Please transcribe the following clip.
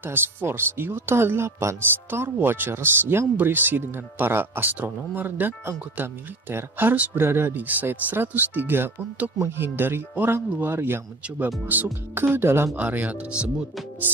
Task Force IOTA 8 Star Watchers yang berisi dengan para astronomer dan anggota militer harus berada di Site 103 untuk menghindari orang luar yang mencoba masuk ke dalam area tersebut.